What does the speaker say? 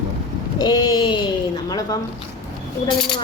നമ്മളിപ്പം ഇവിടെ നിന്ന്.